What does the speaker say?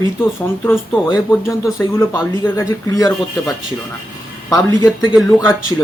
ভীত সন্ত্রস্ত হয়ে পর্যন্ত সেগুলো পাবলিকের কাছে ক্লিয়ার করতে পারছিল না, পাবলিকের থেকে লোকাচ্ছিল।